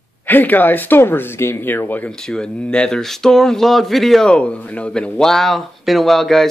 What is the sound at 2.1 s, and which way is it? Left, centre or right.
Speech, centre.